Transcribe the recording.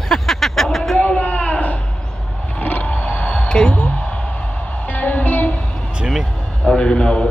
¿Qué digo? Jimmy. I don't even know.